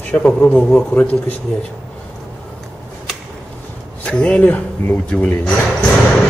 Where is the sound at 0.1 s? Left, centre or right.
Left.